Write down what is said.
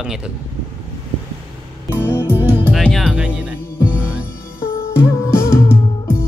Nghe thử. Đây nhá, các anh nhìn này. Đấy.